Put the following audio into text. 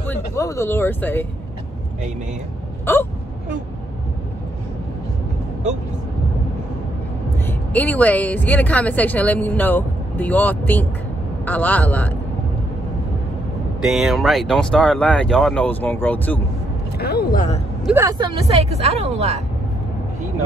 What would the Lord say? Amen. Oh. Oh. Anyways, get in the comment section and let me know, do y'all think I lie a lot? Damn right. Don't start lying. Y'all know it's gonna grow too. I don't lie. You got something to say? Because I don't lie. He know.